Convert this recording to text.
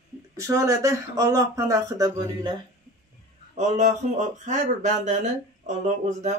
Shu holada Alloh panohida bo'linglar. Allohim har bir bandani Alloh o'zidan.